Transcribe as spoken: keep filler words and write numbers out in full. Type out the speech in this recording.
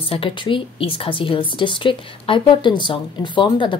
Secretary, East Khasi Hills District, Aipor Tynsong, informed that the